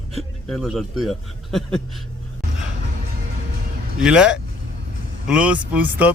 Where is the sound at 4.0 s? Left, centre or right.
Centre.